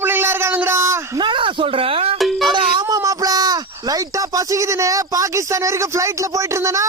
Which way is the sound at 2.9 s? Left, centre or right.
Right.